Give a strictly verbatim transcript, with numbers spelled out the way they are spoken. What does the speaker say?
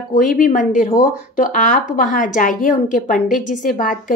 कोई भी मंदिर हो तो आप वहाँ जाइए, उनके पंडित जी से बात करिए।